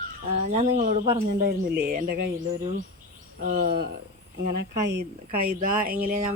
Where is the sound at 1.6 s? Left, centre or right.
Right.